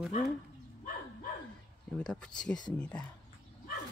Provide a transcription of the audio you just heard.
이거를 여기다 붙이겠습니다.